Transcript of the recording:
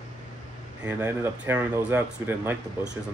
And I ended up tearing those out because we didn't like the bushes. And